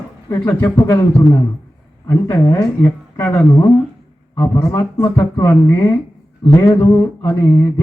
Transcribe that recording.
ఇట్లా చెప్పగలుగుతున్నాను. అంటే ఎక్కడను ఆ పరమాత్మ తత్వాన్ని లేదు అని.